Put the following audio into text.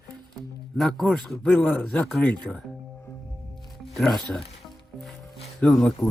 На Курск было закрыто. Трасса. Все на Курск.